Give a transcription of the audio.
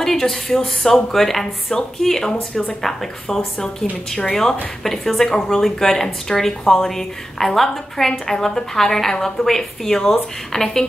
It just feels so good and silky. It almost feels like that like faux silky material, but it feels like a really good and sturdy quality. I love the print, I love the pattern, I love the way it feels, and I think